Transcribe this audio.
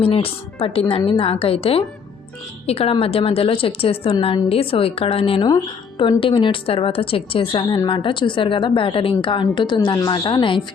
Minutes పట్టిందండి నాకైతే. ఇక్కడ మధ్య మధ్యలో చెక్ చేస్తున్నా అండి. సో ఇక్కడ నేను 20 మినిట్స్ తర్వాత చెక్ చేశాను అనమాట. చూసారు కదా, బ్యాటర్ ఇంకా అంటుతుందనమాట నైఫ్.